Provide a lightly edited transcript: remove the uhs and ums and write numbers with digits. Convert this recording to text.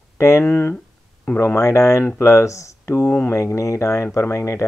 10 bromide ion plus 2 manganate ion permanganate.